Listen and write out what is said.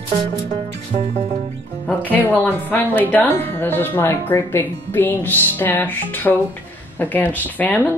Okay, well, I'm finally done. This is my great big bean stash tote against famine.